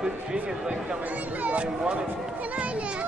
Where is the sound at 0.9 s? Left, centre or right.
Right.